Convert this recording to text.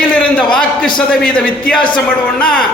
இருந்த வாக்கு சதவீத வித்தியாசம் எவ்வளவுன்னா?